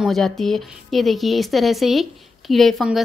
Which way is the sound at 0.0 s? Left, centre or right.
Centre.